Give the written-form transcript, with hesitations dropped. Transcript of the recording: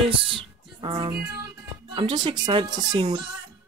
I'm just excited to see what.